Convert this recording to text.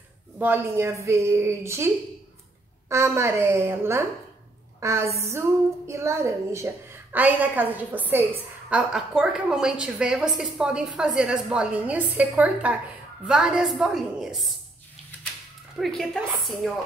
Bolinha verde, amarela, azul e laranja. Aí na casa de vocês, a cor que a mamãe tiver, vocês podem fazer as bolinhas, recortar várias bolinhas. Porque tá assim, ó.